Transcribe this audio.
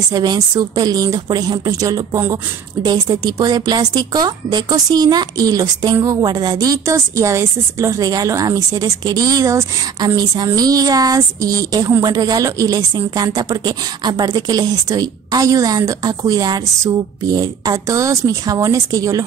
Se ven súper lindos. Por ejemplo, yo lo pongo de este tipo de plástico de cocina y los tengo guardaditos y a veces los regalo a mis seres queridos, a mis amigas, y es un buen regalo y les encanta porque aparte que les estoy ayudando a cuidar su piel. A todos mis jabones que yo los